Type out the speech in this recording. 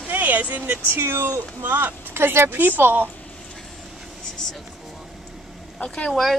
They, as in the two mop Because they're people. This is so cool. Okay, where